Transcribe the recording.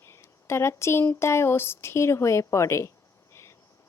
তারা চিন্তায় অস্থির হয়ে পড়ে।